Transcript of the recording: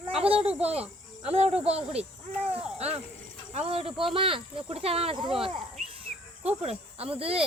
அமுத வீட்டுக்கு போவோம், அமுத வீட்டுக்கு போவோம். குடி. ஆ, அமுத வீட்டுக்கு போமா. இந்த குடிச்சாதான் அழைச்சிட்டு போவேன். கூப்பிடு அமுது.